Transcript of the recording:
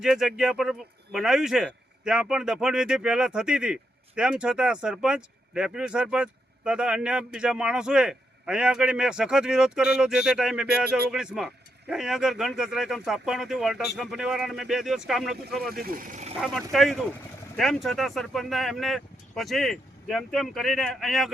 જે જગ્યા પર બનાવ્યું છે ત્યાં પણ દફનવિધિ પહેલાં થતી હતી, તેમ છતાં સરપંચ, ડેપ્યુટી સરપંચ તથા અન્ય બીજા માણસોએ અહીંયા આગળ મેં સખત વિરોધ કરેલો જે તે ટાઈમે 2019માં કે અહીંયા આગળ ઘન કચરા એકમ સ્થાપવાનું હતું. વોલ્ટાસ કંપનીવાળાને મેં 2 દિવસ કામ નહોતું કરવા દીધું, કામ અટકાવ્યું હતું. તેમ છતાં સરપંચને એમને પછી જેમ તેમ કરીને અહીંયા.